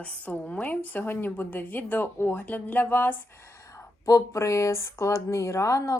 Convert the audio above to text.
Суми. Сьогодні буде відеоогляд для вас. Попри складний ранок.